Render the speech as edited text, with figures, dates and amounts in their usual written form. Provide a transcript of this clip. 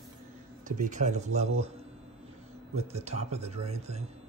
to be kind of level with the top of the drain thing.